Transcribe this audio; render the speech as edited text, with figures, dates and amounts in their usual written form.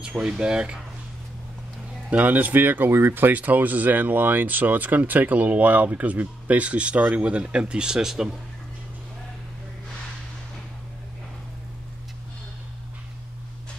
Its way back. Now in this vehicle we replaced hoses and lines, so it's going to take a little while because we basically started with an empty system.